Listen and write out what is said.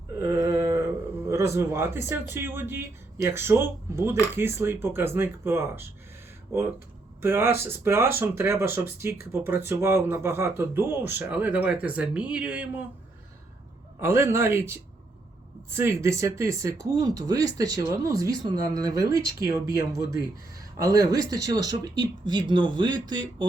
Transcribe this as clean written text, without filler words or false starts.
Розвиватися в цій воді, якщо буде кислий показник pH. От, pH, з pH треба, щоб стік попрацював набагато довше, але давайте замірюємо. Але навіть цих 10 секунд вистачило, ну, звісно, на невеличкий об'єм води, але вистачило, щоб і відновити.